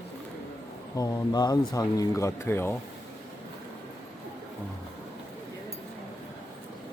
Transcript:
나한상인 것 같아요.